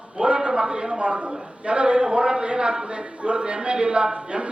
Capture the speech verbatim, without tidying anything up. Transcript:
ಹೋರಾಟ ಮಾಡಿದ್ರೆ ಏನು ಮಾಡುದಿಲ್ಲ. ಕೆಲವರು ಏನು ಹೋರಾಟ ಏನಾಗ್ತದೆ, ಇವ್ರದ್ದು ಎಂ ಎಲ್ ಇಲ್ಲ, ಎಂ.